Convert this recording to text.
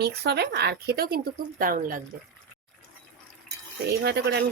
Mix হবে আর খেতেও কিন্তু খুব দারুণ লাগবে। তো এইভাবে করে আমি।